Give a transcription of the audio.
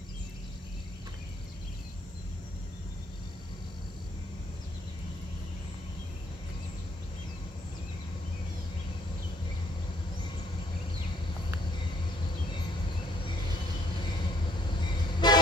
(no speech)